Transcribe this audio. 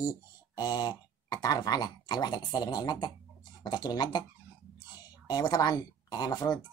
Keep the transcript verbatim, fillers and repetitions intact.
آه، التعرف على الوحدة الأساسية لبناء المادة وتركيب المادة. آه، وطبعا المفروض.